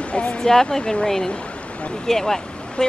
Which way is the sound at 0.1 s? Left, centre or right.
Left.